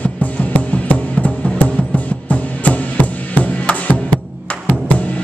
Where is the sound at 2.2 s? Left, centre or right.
Left.